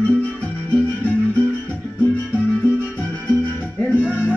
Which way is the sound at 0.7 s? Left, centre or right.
Left.